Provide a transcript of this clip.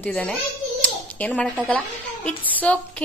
ಇದ್ದಾನೆ, ಏನು ಮಾಡೋಕ್ಕಾಗಲ್ಲ, it's okay.